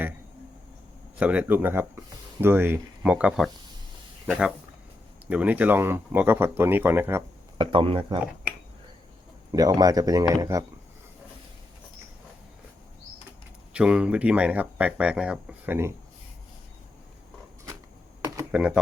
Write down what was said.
สำเร็จรูปนะครับ ด้วย moka pot นะครับ เดี๋ยววันนี้จะลอง moka pot ตัวนี้ก่อนนะครับอะตอมนะครับ เดี๋ยวออกมาจะเป็นยังไงนะครับ ชงวิธีใหม่นะครับ แปลกๆนะครับ อันนี้ เป็นอะตอม